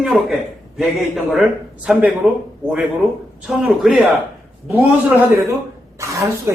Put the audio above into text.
풍요롭게 100에 있던 거를 300으로, 500으로, 1000으로 그래야 무엇을 하더라도 다 할 수가.